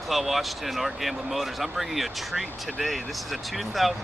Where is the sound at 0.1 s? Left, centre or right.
Centre.